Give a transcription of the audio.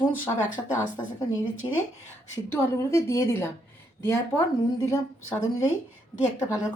সব একসাথে আস্তে আস্তে করে নেড়ে চেড়ে সিদ্ধ আলুগুলোকে দিয়ে দিলাম। দেওয়ার পর নুন দিলাম স্বাদ অনুযায়ী, দিয়ে একটা ভালো।